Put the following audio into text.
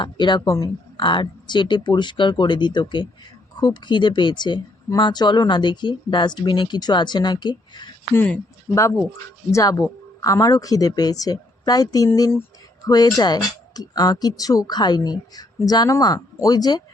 এরকমই। আর চেটে পরিষ্কার করে দিই তোকে। খুব খিদে পেয়েছে। মা, চলো না দেখি ডাস্টবিনে কিছু আছে নাকি। হুম বাবু, যাব, আমারও খিদে পেয়েছে। প্রায় 3 দিন হয়ে যায় কিচ্ছু খাইনি। জানো মা, ওই যে।